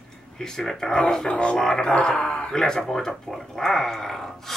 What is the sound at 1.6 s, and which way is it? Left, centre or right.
A man's voice, centre.